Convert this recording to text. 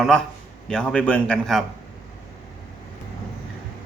เนาะเดี๋ยวเราไปเบิ่งกันครับ